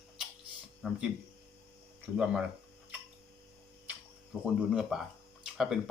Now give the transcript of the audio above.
น้ำจิ้ม สุดยอดมากเลย ทุกคนดูเนื้อปลา ถ้าเป็น